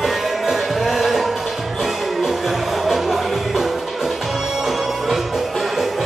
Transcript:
يا مقال ليه ده حبه ليه.